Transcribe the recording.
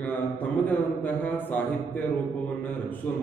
ತಮ್ಮದೇ ಆದಂತಹ ಸಾಹಿತ್ಯ ರೂಪವನ್ನು ರಚಿಸುವ.